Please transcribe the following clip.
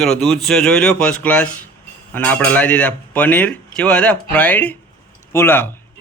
મિત્રો, દૂધ છે, જોઈ લો, ફર્સ્ટ ક્લાસ. અને આપણે લાવી દીધા પનીર. કેવા હતા? ફ્રાઈડ પુલાવ.